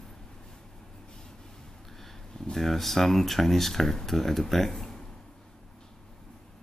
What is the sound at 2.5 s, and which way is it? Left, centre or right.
Speech, centre.